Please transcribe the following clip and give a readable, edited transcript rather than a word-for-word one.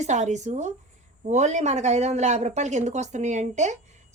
సారీసు only మనకు 550 రూపాయలకి ఎందుకు వస్తున్నాయి అంటే.